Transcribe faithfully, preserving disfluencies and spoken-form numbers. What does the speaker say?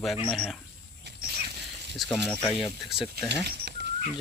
Bag में है। इसका मोटाई आप देख सकते हैं।